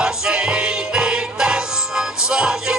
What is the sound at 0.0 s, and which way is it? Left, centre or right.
Music, centre.